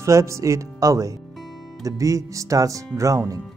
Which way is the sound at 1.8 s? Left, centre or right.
Right.